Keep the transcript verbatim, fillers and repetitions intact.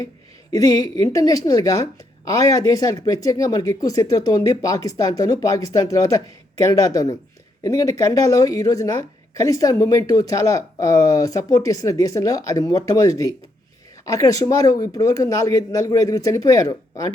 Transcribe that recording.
ఇది ఇంటర్నేషనల్గా ఆయా దేశాలకు ప్రత్యేకంగా మనకి ఎక్కువ శత్రుత్వం ఉంది పాకిస్తాన్తోను, పాకిస్తాన్ తర్వాత కెనడాతోను. ఎందుకంటే కెనడాలో ఈ రోజున ఖలిస్తాన్ మూమెంట్ చాలా సపోర్ట్ చేస్తున్న దేశంలో అది మొట్టమొదటిది. అక్కడ సుమారు ఇప్పటి వరకు నాలుగైదు నలుగురు ఐదుగురు చనిపోయారు. అంటే.